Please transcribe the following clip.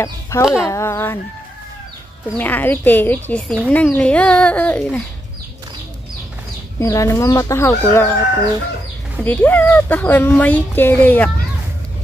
Pháo là tụi mẹ ơi chị xin năng liền nè. Như là nó mà tao học của là của đi đi tao em mới chơi đây ạ.